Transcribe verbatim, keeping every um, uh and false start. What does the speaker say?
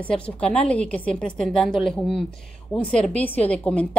Sus canales y que siempre estén dándoles un, un servicio de comentarios.